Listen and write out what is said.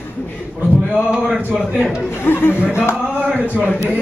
ஒரு புள்ளையார அடிச்சு வளர்த்தேன், அடிச்சு வளர்த்தேன்.